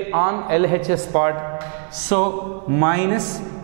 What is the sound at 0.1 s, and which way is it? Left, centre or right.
A man's voice, centre.